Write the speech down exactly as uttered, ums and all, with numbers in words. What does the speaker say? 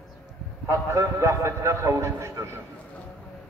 Hakk'ın rahmetine kavuşmuştur.